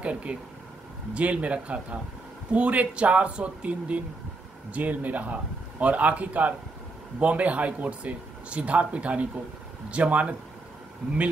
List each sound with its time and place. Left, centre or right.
0.0 s speech: right